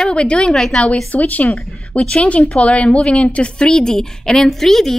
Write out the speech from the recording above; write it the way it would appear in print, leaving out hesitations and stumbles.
We're doing right now, we're switching, we're changing polar and moving into 3D. And in 3D,